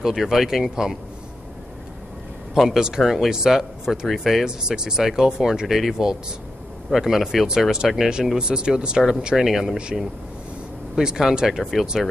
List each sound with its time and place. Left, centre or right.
0.0 s speech: centre
2.5 s speech: centre
4.5 s speech: centre
11.0 s speech: centre